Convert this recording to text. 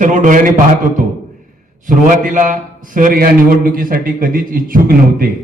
सर्व डोळ्यांनी पाहत होतो. सुरुवातीला सर या निवडणुकीसाठी कधीच इच्छुक नव्हते.